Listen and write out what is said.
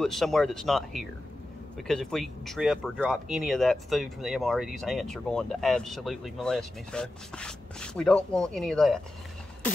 It somewhere that's not here, because if we trip or drop any of that food from the MRE, these ants are going to absolutely molest me. So we don't want any of that.